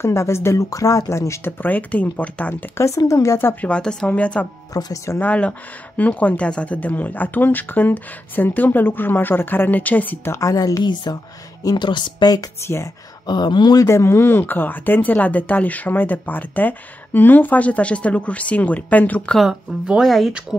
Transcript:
Când aveți de lucrat la niște proiecte importante, că sunt în viața privată sau în viața profesională, nu contează atât de mult. Atunci când se întâmplă lucruri majore care necesită analiză, introspecție, mult de muncă, atenție la detalii și așa mai departe, nu faceți aceste lucruri singuri, pentru că voi aici cu